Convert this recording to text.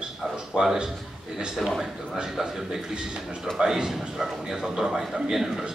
A los cuales en este momento, en una situación de crisis en nuestro país, en nuestra comunidad autónoma y también en el resto